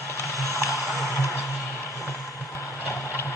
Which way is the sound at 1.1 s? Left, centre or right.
Left.